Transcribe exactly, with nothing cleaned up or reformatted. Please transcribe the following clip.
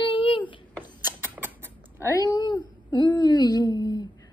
Ay.